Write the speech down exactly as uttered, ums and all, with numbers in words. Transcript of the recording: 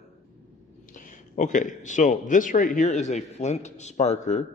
Okay, so this right here is a flint sparker.